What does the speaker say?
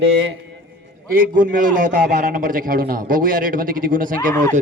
एक गुण मिळवला होता 12 नंबरच्या खेळाडून. बघूया रेड मध्ये किती गुणसंख्या मिळवतोय.